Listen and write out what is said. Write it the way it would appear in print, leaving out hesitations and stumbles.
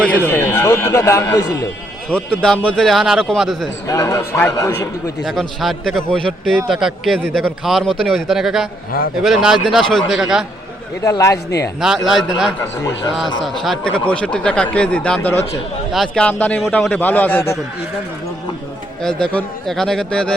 70 দাম কইছিল। 70 দাম বলছে, এখন আরো কমাতেছে। এখন 60-65 কইতেছে। এখন 60 থেকে 65 টাকা কেজি। দেখুন খাওয়ার মতনই হয়েছে, তাই না কাকা? এবারে নাচ দে না সজ দে কাকা? এটা লাজ নিয়ে। না লাজ দে না। আচ্ছা, 60 থেকে 65 টাকা কেজি দাম দর হচ্ছে। তা আজকে আমদানি মোটামুটি ভালো আছে। দেখুন, এই দেখুন এখানে কিন্তু।